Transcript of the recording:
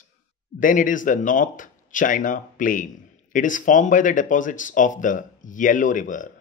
Then it is the North China Plain. It is formed by the deposits of the Yellow River.